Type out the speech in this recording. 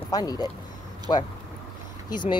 if I need it. Well, he's moved.